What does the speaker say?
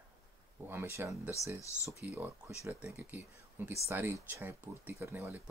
वो हमेशा अंदर से सुखी और खुश रहते हैं, क्योंकि उनकी सारी इच्छाएं पूर्ति करने वाले।